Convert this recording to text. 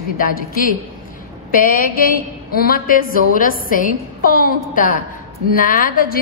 Atividade aqui, peguem uma tesoura sem ponta, nada de